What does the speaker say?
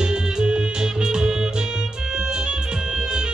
(no speech)